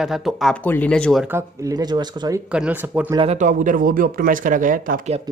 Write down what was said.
था तो आपको लिनेज ओएस का कर्नल सपोर्ट मिला था, तो अब उधर वो भी ऑप्टिमाइज करा गया है ताकि आपकी।